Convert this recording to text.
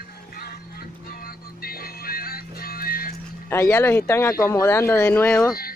Allá los están acomodando de nuevo.